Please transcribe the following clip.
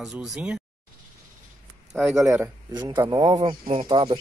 Azulzinha. Aí, galera, junta nova, montada.